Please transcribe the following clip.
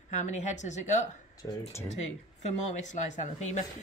How many heads has it got? Two. Two. Femoris lies down the femur.